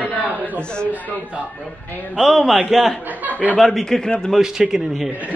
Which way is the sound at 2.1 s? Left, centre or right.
Centre.